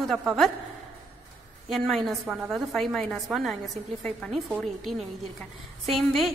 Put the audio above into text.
The power n minus 1, அதாவது 5 minus 1 நான் இங்கே சிம்பிளிஃபை பண்ணி 418 எழுதியிருக்கேன். Same way.